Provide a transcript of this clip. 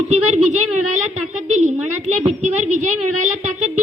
भीतीवर विजय मिळवायला ताकद दिली. मनातल्या भीतीवर विजय मिळवायला ताकद दिली.